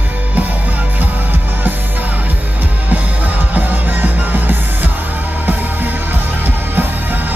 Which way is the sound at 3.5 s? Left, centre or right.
Right.